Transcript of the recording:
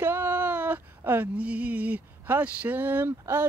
אני השם.